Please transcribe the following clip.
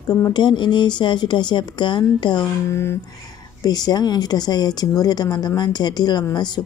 Kemudian ini saya sudah siapkan daun pisang yang sudah saya jemur ya teman-teman, jadi lemes.